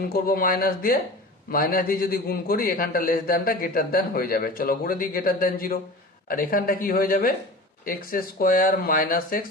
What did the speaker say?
করবো মাইনাস দিয়ে। মাইনাস দিয়ে যদি গুণ করি, এখানটা লেস দ্যানটা গ্রেটার দ্যান হয়ে যাবে। চলো করে দিই, greater than zero. আর এখানটা কি হয়ে যাবে? X square minus x.